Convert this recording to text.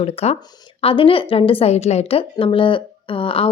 കൊടുക്കുക. അതിന് രണ്ട് സൈഡിലായിട്ട് നമ്മൾ ആ.